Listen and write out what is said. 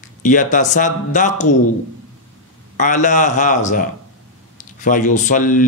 Yatasaddaqu ala haza fayusalli.